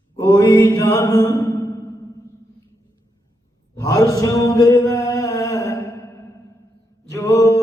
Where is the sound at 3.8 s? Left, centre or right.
Centre.